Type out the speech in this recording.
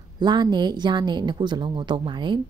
လနဲ့ရနဲ့နှစ်ခုစလုံးကိုသုံးပါတယ်။